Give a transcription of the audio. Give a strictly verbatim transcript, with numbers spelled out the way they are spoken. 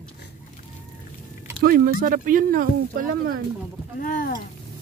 Uy, masarap yun na. Oh, palaman. Na.